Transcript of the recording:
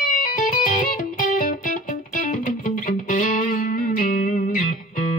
(no speech)